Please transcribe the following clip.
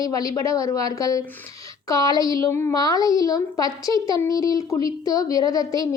வழிபட வருவார்கள். காலையிலும் மாலையிலும் பச்சை தண்ணீரில் குளித்து விரதத்தை.